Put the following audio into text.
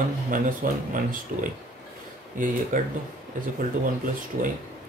1 minus 1 minus 2i, ये काट दो, is equal to 1 plus 2i।